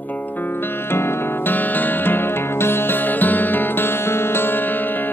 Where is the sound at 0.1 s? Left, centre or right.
Left.